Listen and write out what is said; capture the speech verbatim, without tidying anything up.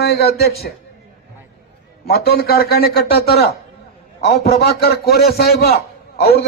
ಈಗ ಅಧ್ಯಕ್ಷ. ಮತ್ತೊಂದು ಕಾರ್ಖಾನೆ ಕಟ್ಟತ್ತಾರ. ಅವ ಪ್ರಭಾಕರ್ ಕೋರೆ ಸಾಹೇಬ ಅವ್ರದ್ದು.